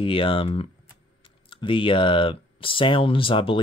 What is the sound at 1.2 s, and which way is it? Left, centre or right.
Speech, centre.